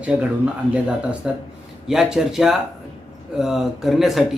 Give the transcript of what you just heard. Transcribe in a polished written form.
घडवून आणल्या जात असतात. या चर्चा करण्यासाठी.